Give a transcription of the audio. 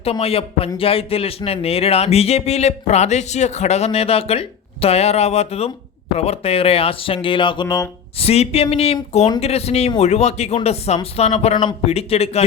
ശക്തമായ പഞ്ചായത്ത് ഇലക്ഷനെ നേരിടാൻ ബിജെപിയിലെ പ്രാദേശിക ഘടക നേതാക്കൾ തയ്യാറാവാത്തതും പ്രവർത്തകരെ ആശങ്കയിലാക്കുന്നു. സിപിഎമ്മിനെയും കോൺഗ്രസിനെയും ഒഴിവാക്കിക്കൊണ്ട് സംസ്ഥാന ഭരണം പിടിച്ചെടുക്കാൻ.